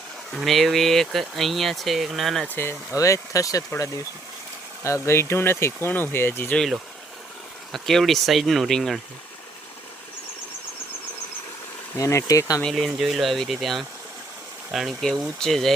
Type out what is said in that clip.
અને એવી એક અહીંયા છે, એક નાના છે. હવે થશે થોડા દિવસો. આ ગઈઢું નથી, કૂણું છે હજી. જોઈ લો, આ કેવડી સાઈઝનું રીંગણ છે. એને ટેકા મેલીને જોઈ લો આવી રીતે આમ, કારણ કે ઊંચે જાય.